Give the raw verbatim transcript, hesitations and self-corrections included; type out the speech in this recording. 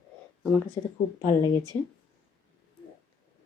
আমার কাছে তো খুব ভালো লেগেছে।